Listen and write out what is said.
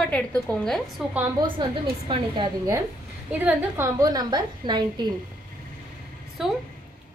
எடுத்துக்கோங்க. So combos வந்து miss பண்ணிக்காதீங்க. இது வந்து combo number 19. So.